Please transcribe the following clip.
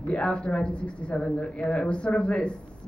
After 1967, it was sort of this.